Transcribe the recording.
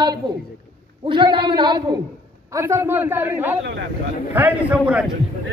አጥፉ፣ ውሸታምን አጥፉ፣ ሐሰት መስካሪን አጥፉ። ከዓይን ይሰውራችሁ።